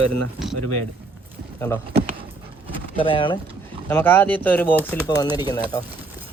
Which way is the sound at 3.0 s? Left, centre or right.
Centre.